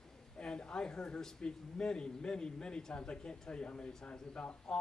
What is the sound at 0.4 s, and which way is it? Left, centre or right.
A man's voice, left.